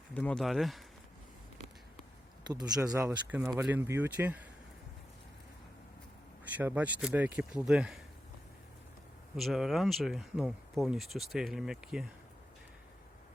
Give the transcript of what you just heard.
Йдемо далі. Тут вже залишки на Валін Б'юті. Хоча, бачите, деякі плоди вже оранжеві, ну, повністю стиглі, м'які.